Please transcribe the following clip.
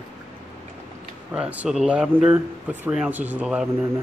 All right, so the lavender, put 3 ounces of the lavender in there.